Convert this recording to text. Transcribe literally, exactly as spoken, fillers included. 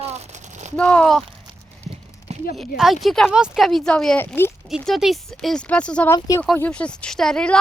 No. A ciekawostka, widzowie, nikt tutaj z, z placu zabaw nie chodził przez cztery lata.